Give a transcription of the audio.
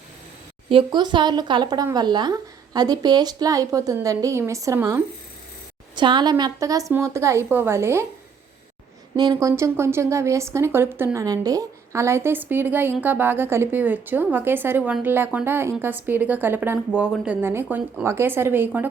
ఎక్కువ సార్లు కలపడం వల్ల అది పేస్ట్లా అయిపోతుందండి. ఈ మిశ్రమం చాలా మెత్తగా స్మూత్గా అయిపోవాలి. నేను కొంచెం కొంచెంగా వేసుకొని కలుపుతున్నానండి. అలా అయితే స్పీడ్గా ఇంకా బాగా కలిపివచ్చు. ఒకేసారి ఉండలేకుండా ఇంకా స్పీడ్గా కలపడానికి బాగుంటుందని ఒకేసారి వేయకుండా.